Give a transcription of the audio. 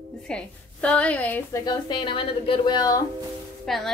Just kidding. So anyways, like I was saying, I went to the Goodwill, spent